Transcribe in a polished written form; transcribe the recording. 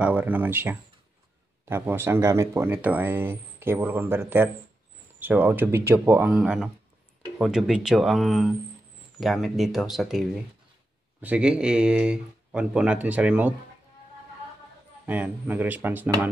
Power naman siya. Tapos ang gamit po nito ay cable converter. So audio video po ang ano, audio video ang gamit dito sa TV. Sige, i-on po natin sa remote. Ayan, nag-response naman.